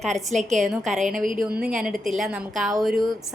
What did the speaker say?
കരച്ചിലൊക്കെ ആയിരുന്നു. കരയണ വീഡിയോ ഒന്നും ഞാൻ എടുത്തില്ല. നമുക്ക് ആ ഒരു